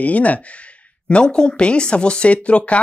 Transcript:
Não compensa você trocar.